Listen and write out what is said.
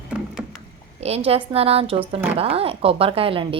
ఏం చేస్తున్నానా అని చూస్తున్నారా? కొబ్బరికాయలండి.